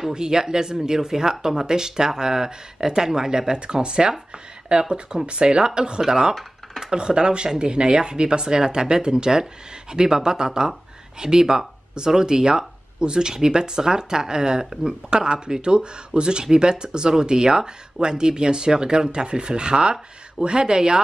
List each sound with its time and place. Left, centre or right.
0.1 s speech: right